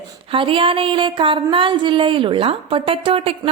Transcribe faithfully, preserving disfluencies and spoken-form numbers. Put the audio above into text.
ഹരിയാനയിലെ കർണാൽ ജില്ലയിലുള്ള പൊട്ടറ്റോ.